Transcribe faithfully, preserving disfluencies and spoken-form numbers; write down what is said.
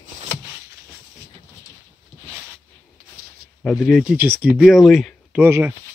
Адриатический белый тоже.